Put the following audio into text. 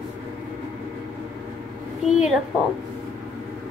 Beautiful.